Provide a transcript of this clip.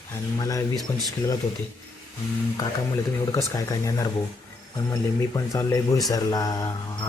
आणि मला 20-25 किलो लागत होते. मग काका म्हणले, तुम्ही एवढं कसं काय काय नेणार भाऊ? पण म्हणले, मी पण चाललो आहे बोईसरला.